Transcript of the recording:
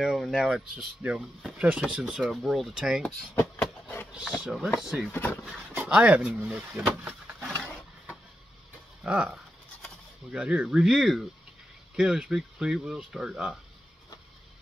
And now it's just, especially since World of Tanks. So let's see. I haven't even looked at it. Ah, we got here. Review. Killer Speak Complete will start. Ah.